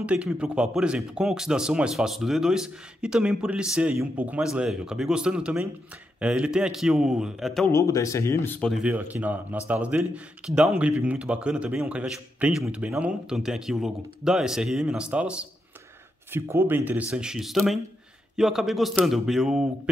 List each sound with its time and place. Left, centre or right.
0.0 s a man's voice: centre